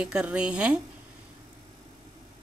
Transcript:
कर रहे हैं।